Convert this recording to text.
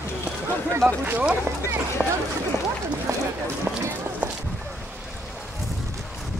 Maar goed hoor.